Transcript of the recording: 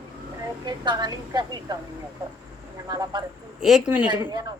एक चांगली काही कमी असं म्हणजे मला फारशी एक मिनिट. आयडिया नव्हती.